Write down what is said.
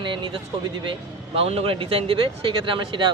নিজের ছবি দিবে বা অন্য কোনো ডিজাইন দিবে, সেই ক্ষেত্রে আমরা সেটা।